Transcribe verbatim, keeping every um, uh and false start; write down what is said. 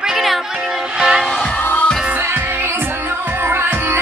Break it down, break it down. All the things I know right.